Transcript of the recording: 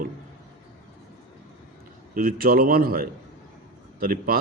যদি চলমান হয় তাহলে।